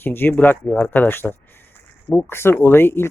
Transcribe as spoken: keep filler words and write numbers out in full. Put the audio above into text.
İkinciyi bırakmıyor arkadaşlar. Bu kısır olayı ilk.